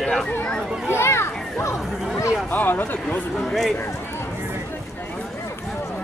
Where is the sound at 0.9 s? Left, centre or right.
Left.